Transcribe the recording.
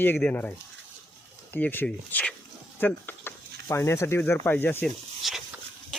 एक देणार आहे, ती एक शेळी. चल, पाळण्यासाठी जर पाहिजे असेल.